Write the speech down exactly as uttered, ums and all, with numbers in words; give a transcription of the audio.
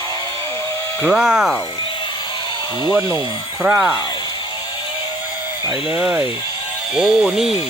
คราว วัวหนุ่มคราว ไปเลย โอ้ นี่